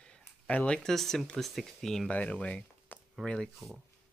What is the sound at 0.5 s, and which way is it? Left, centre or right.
Speech, left.